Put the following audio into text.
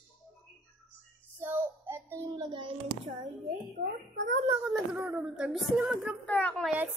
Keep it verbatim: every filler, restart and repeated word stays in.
So, ito yung lagay ng charger ko. Parang ako nagro-room tour. Gusto niyo mag-room tour ako ngayon?